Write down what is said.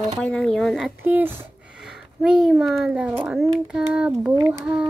Okay lang yun. At least, may mga laruan ka, buhay.